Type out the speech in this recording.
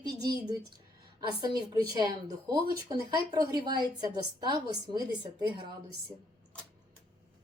Підійдуть. А самі включаємо духовочку, нехай прогрівається до 180 градусів.